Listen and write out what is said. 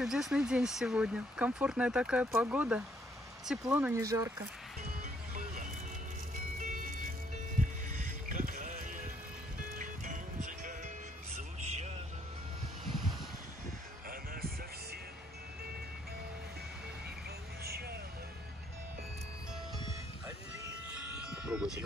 Чудесный день сегодня. Комфортная такая погода. Тепло, но не жарко.